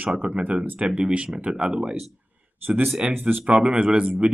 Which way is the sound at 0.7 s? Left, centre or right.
Centre.